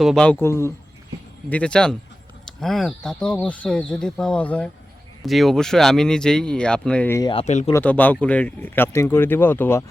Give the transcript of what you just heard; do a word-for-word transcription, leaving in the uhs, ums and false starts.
বাউকুল দিতে চান? হ্যাঁ, তা তো অবশ্যই, যদি পাওয়া যায়। জি অবশ্যই, আমি নিজেই আপনার এই আপেলগুলো তো বাউকুলের গ্রাফটিং করে দিব অথবা।